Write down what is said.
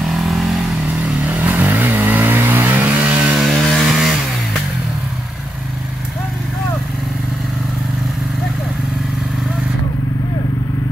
(no speech)